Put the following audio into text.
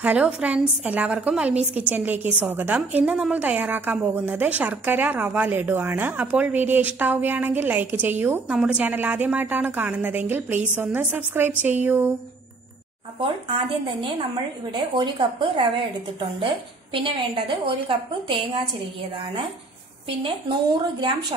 Hello friends, എല്ലാവർക്കും അൽമീസ് കിച്ചണിലേക്ക് സ്വാഗതം. ഇന്ന് നമ്മൾ തയ്യാറാക്കാൻ പോകുന്നത് ശർക്കര റവ ലഡു ആണ്. അപ്പോൾ വീഡിയോ ഇഷ്ടാവുകയാണെങ്കിൽ ലൈക്ക് ചെയ്യൂ. നമ്മുടെ ചാനൽ ആദ്യമായിട്ടാണ് കാണുന്നതെങ്കിൽ പ്ലീസ് ഒന്ന് സബ്സ്ക്രൈബ് ചെയ്യൂ. അപ്പോൾ ആദ്യം തന്നെ നമ്മൾ ഇവിടെ 1 കപ്പ് റവ എടുത്തിട്ടുണ്ട്. പിന്നെ വേണ്ടത് 1 കപ്പ് തേങ്ങ ചിരകിയതാണ്. പിന്നെ 100 ഗ്രാം.